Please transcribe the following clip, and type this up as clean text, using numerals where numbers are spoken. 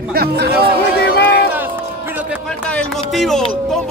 Pero te falta el motivo.